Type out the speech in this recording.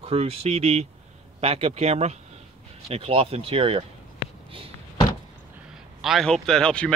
Cruise CD, backup camera, and cloth interior. I hope that helps you.